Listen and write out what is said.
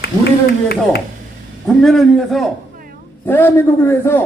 우리를 위해서, 국민을 위해서, 대한민국을 위해서.